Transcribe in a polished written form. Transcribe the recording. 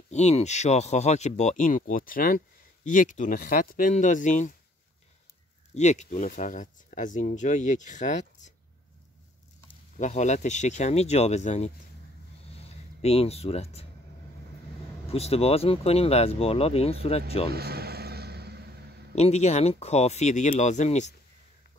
این شاخه ها که با این قطرن یک دونه خط بندازین، یک دونه فقط، از اینجا یک خط و حالت شکمی جا بزنید به این صورت. پوست باز می‌کنیم و از بالا به این صورت جا می‌زنیم. این دیگه همین کافیه، دیگه لازم نیست.